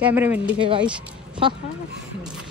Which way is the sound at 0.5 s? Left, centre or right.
Centre.